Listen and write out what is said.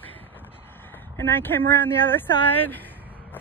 And I came around the other side.